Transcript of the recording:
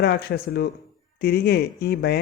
రాక్షసులు తిరిగే ఈ.